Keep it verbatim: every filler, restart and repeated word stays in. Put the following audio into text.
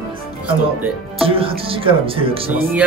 あのじゅうはちじから店予約してます。いや。